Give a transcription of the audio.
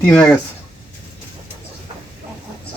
হয়ে গেছে।